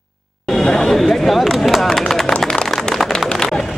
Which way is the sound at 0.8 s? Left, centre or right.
Centre.